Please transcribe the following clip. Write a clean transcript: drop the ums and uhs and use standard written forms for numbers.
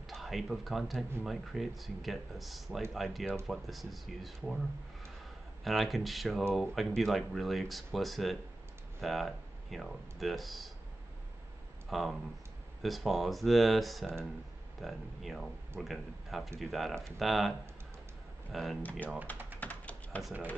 Type of content you might create, so you can get a slight idea of what this is used for. And I can be like really explicit that, you know, this follows this, and then, you know, we're going to have to do that after that. And, you know, that's another